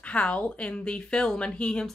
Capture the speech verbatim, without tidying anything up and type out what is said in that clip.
Howl in the film, and he himself